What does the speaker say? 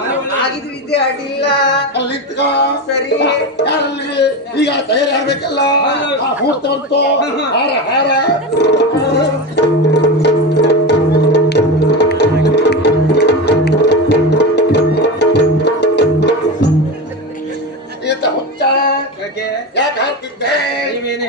ಆಗಿದ್ದು ವಿದ್ಯೆ ಅಡ್ಡಿಲ್ಲ. ಅಲ್ಲಿ ನಿಂತ್ಕೋ. ಸರಿ. ಯಾರಲ್ಲಿ ಈಗ ತಯಾರಿ ಆಗ್ಬೇಕಲ್ಲ, ಆ ಮುಹೂರ್ತ ಬಂತು. ಹಾರ ಹಾರ. ಈತ ಹುಚ್ಚ. ಯಾಕೆ? ಯಾಕೆ ಹಾಕ್ತಿದ್ದೆ? ನೀವೇನೇ.